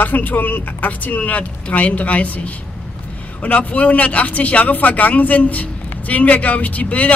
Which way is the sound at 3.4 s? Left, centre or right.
Left.